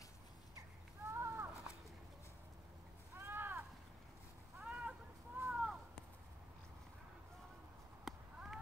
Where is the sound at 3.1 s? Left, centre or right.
Right.